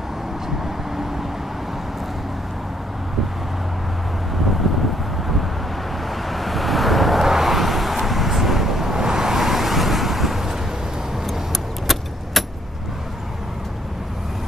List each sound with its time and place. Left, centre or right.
6.0 s vehicle: centre; by 9.4 s right
9.4 s vehicle: centre
11.5 s vehicle: centre